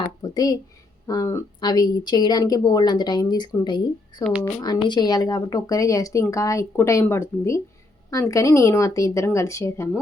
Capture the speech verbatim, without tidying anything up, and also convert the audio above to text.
కాకపోతే అవి చేయడానికి బోల్డంత టైం తీసుకుంటాయి. సో అన్నీ చేయాలి కాబట్టి ఒక్కరే చేస్తే ఇంకా ఎక్కువ టైం పడుతుంది. అందుకని నేను అత్తయ్య ఇద్దరం కలిసి చేసాము.